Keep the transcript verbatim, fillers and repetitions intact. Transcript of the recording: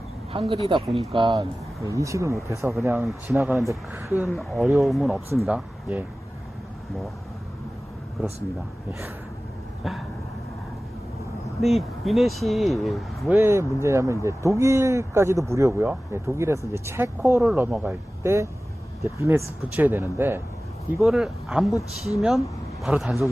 한글이다 보니까 인식을 못해서 그냥 지나가는데 큰 어려움은 없습니다. 예, 뭐 그렇습니다. 예. 근데 이 비넷이 왜 문제냐면 이제 독일까지도 무료고요. 예, 독일에서 이제 체코를 넘어갈 때 이제 비넷 붙여야 되는데 이거를 안 붙이면 바로 단속이.